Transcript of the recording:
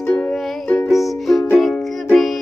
Breaks. It could be.